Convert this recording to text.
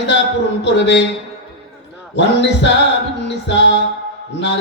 চাহিদা পূরণ করবে। ওয়ান নিসা বিন নিসা, নারী।